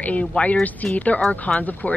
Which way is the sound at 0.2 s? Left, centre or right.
Left.